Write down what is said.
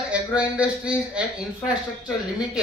Agro Industries and Infrastructure Limited.